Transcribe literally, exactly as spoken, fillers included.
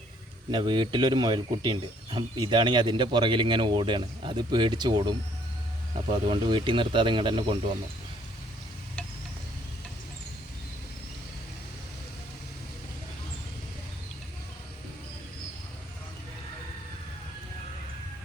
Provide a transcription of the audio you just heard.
പിന്നെ വീട്ടിലൊരു മുയൽക്കുട്ടിയുണ്ട്. ഇതാണെങ്കിൽ അതിന്റെ പുറകിൽ ഇങ്ങനെ ഓടുകയാണ്, അത് പേടിച്ച് ഓടും. അപ്പോൾ അതുകൊണ്ട് വീട്ടിൽ നിർത്താതെ ഇങ്ങോട്ട് തന്നെ കൊണ്ടുവന്നു.